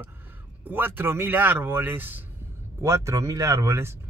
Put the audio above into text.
4.000 árboles, 4.000 árboles.